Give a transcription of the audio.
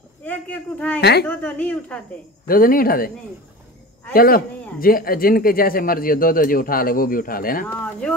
एक एक उठाएंगे, दो दो नहीं उठाते। दो दो नहीं उठाते? नहीं। चलो, जिनके जैसे मर्जी हो, दो दो जो उठा ले वो भी उठा ले ना। हाँ, जो।